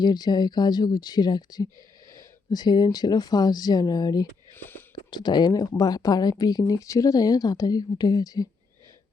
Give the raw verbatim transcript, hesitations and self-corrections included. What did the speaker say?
নিজের কাজও গুছিয়ে রাখছি। তো সেদিন ছিল ফার্স্ট জানুয়ারি, তো তাই জন্য পাড়ায় পিকনিক ছিল, তাই জন্য তাড়াতাড়ি উঠে গেছি।